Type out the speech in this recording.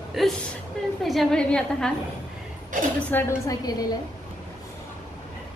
त्याच्यामुळे मी आता हा दुसरा डोसा केलेला आहे.